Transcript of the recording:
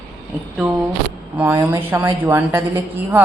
একটু ময়মের সময় জোয়ানটা দিলে কি হয়?